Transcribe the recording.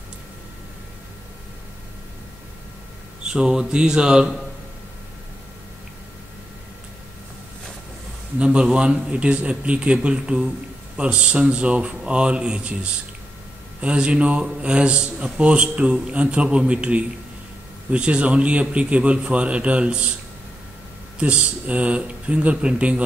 So these are number one, it is applicable to persons of all ages. As you know, as opposed to anthropometry, which is only applicable for adults, this fingerprinting.